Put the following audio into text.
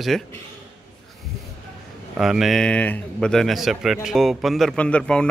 છે અને બધાને સેપરેટ. તો 15-15 પાઉન્ડ.